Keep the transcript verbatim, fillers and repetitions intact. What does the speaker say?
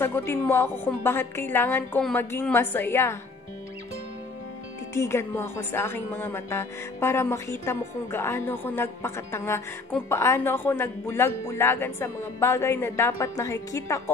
Sagutin mo ako kung bakit kailangan kong maging masaya. Titigan mo ako sa aking mga mata para makita mo kung gaano ako nagpakatanga, kung paano ako nagbulag-bulagan sa mga bagay na dapat nakikita ko.